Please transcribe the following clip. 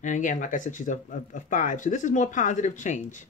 And again, like I said, she's a 5. So this is more positive change.